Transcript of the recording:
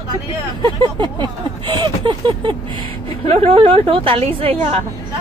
Lú lú lú lú ta li xí à.